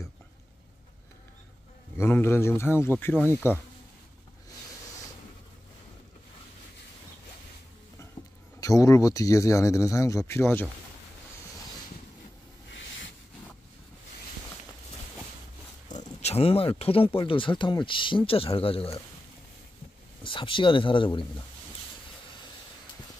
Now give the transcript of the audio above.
요놈들은 지금 사양수가 필요하니까 겨울을 버티기 위해서 야네들은 사양수가 필요하죠. 정말 토종벌들 설탕물 진짜 잘 가져가요. 삽시간에 사라져 버립니다.